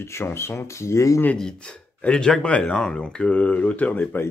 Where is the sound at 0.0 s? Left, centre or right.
Left.